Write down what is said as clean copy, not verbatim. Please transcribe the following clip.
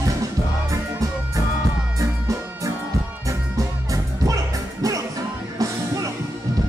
Pull up, pull up, pull up.